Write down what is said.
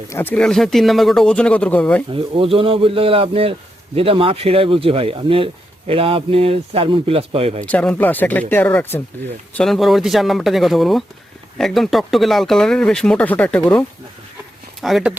আজকের কালেকশনে 3 নম্বর গরুটা ওজনে কত হবে ভাই? ওজনও বলতে গেলে আপনার যেটা মাপ সেটাই বলছি ভাই, আপনার এটা আপনার 4 মণ প্লাস পাবে ভাই। 4 মণ প্লাস, 1,13,000 রাখছেন। চলেন পরবর্তী 4 নাম্বারটা নিয়ে কথা বলবো। একদম টকটকে লাল কালারের বেশ মোটা সোটা একটা গরু। আগেরটা।